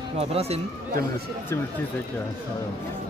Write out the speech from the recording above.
Maa Franseen. Timelti dik.